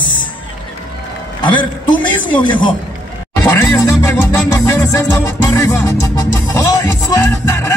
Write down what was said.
A ver, tú mismo, viejo. Por ahí están preguntando a qué hora es la última rifa. Hoy suelta.